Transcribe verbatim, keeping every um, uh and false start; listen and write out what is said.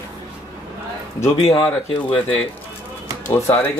जो भी यहाँ रखे हुए थे वो सारे के।